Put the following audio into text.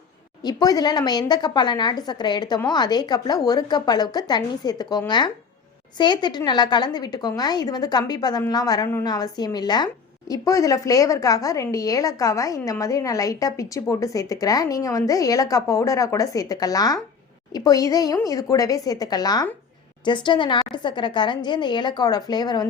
இப்போ இதில் நம்ம எந்த கப்பால் நாட்டு சர்க்கரை எடுத்தோமோ அதே கப்பில் ஒரு கப் அளவுக்கு தண்ணி சேர்த்துக்கோங்க. சேர்த்துட்டு நல்லா கலந்து விட்டுக்கோங்க. இது வந்து கம்பி பதம்லாம் வரணும்னு அவசியம் இல்லை. இப்போ இதில் ஃப்ளேவருக்காக 2 ஏலக்காவை இந்த மாதிரி நான் லைட்டாக பிச்சு போட்டு சேர்த்துக்கிறேன். நீங்கள் வந்து ஏலக்காய் பவுடராக கூட சேர்த்துக்கலாம். இப்போ இதையும் இது கூடவே சேர்த்துக்கலாம். ஜஸ்ட் அந்த நாட்டு சர்க்கரை கரைஞ்சி அந்த ஏலக்காவோட ஃப்ளேவர் வந்து